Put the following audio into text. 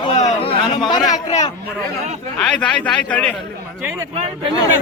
ಆಯ್ತು ಆಯ್ತು ಆಯ್ತು, ಅಡಿ.